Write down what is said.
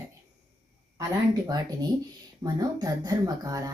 అలాంటి వాటిని మనం తద్ధర్మ కాల.